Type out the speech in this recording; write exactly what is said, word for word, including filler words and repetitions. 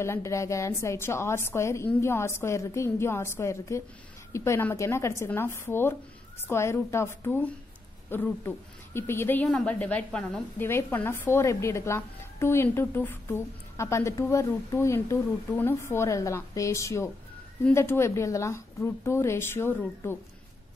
எல்லாம் கேன்சல் ஆயிடுச்சு. R square, இங்கேயும் ஆர் ஸ்கொயர் இருக்கு, இங்கேயும் ஆர் ஸ்கொயர் இருக்கு. இப்போ நமக்கு என்ன கிடைச்சிருக்குன்னா four square root of two root two. இப்போ இதையும் நம்ம டிவைட் பண்ணணும். டிவைட் பண்ணால் ஃபோர் எப்படி எடுக்கலாம்? Two into two two. அப்போ அந்த டூவை root two into root டூன்னு ஃபோர் எழுதலாம். ரேஷியோ இந்த டூ எப்படி எழுதலாம்? Root two ratio root two.